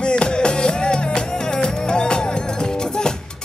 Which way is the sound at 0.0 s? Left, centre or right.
Left.